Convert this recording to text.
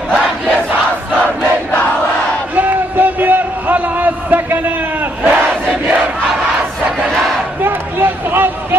مجلس عسكر من البهوات لازم يرحل على السكنات، لازم يرحل على السكنات. مجلس عسكر.